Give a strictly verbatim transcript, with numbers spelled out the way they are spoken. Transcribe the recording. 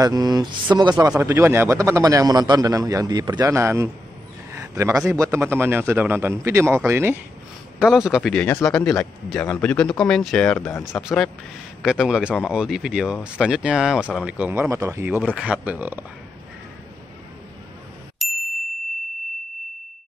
Dan semoga selamat sampai tujuan ya buat teman-teman yang menonton dan yang di perjalanan. Terima kasih buat teman-teman yang sudah menonton video Maul kali ini. Kalau suka videonya silahkan di like. Jangan lupa juga untuk komen, share, dan subscribe. Ketemu lagi sama Maul di video selanjutnya. Wassalamualaikum warahmatullahi wabarakatuh.